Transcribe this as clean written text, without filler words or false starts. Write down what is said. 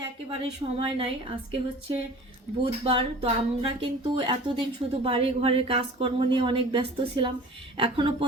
একেবারে সময় নাই। আজকে হচ্ছে বুধবার, তো আমরা কিন্তু এতদিন শুধু বাড়ি ঘরের কাজকর্ম নিয়ে অনেক ব্যস্ত ছিলাম, এখনো।